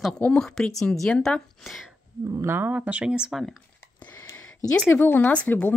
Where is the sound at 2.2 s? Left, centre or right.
Right.